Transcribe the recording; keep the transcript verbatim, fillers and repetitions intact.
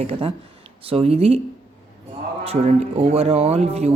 కదా. సో ఇది చూడండి ఓవరాల్ వ్యూ.